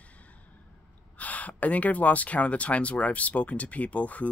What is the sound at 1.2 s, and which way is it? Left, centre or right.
A man's voice, left.